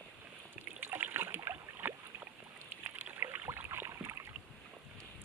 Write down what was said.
(no speech)